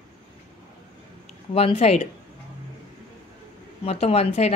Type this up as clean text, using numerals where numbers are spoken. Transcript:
One side మొత్తం one side.